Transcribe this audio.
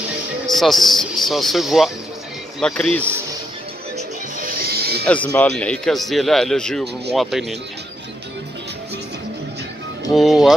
Ça se voit la crise، الأزمة، الانعكاس ديالها على جيوب المواطنين.